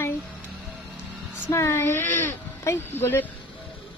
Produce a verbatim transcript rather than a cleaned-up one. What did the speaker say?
Smile. Ay, gulit.